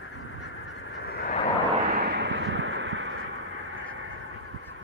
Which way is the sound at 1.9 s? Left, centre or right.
Right.